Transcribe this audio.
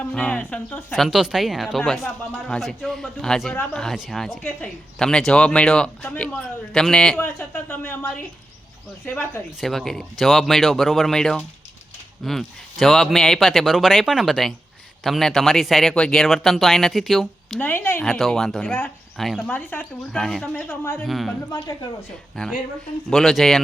અમને સંતોષ થાય. સંતોષ થાય ને તો બસ. તમે આવ્યા, અમારો હાજી. ખર્ચો બધું હાજી. બરાબર હાજી હાજી. ઓકે થયું. તમને જવાબ મળ્યો? તમે છૂટી હોવા છતાં તમે અમારી સેવા કરી. સેવા કરી. જવાબ મળ્યો, બરોબર મળ્યો? જવાબ મેં આપ્યા તે બરોબર આપ્યા ને બધાય? તમને તમારી સારે કોઈ ગેરવર્તન તો અહીં નથી થયું? નહીં. હા, તો વાંધો નહીં. હા, એમ. તમારી સાથે ઉલટાનું તમે તો અમારે ભલું માટે કરો છો. ના, ના. ગેરવર્તન. બોલો જય.